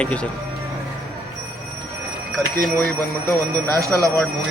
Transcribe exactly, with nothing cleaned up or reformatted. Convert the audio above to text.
Thank you sir. Karki movie ಬಂದ್ಬಿಟ್ಟು ಒಂದು national award movie.